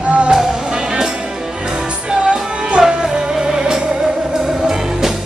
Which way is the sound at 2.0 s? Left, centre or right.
Right.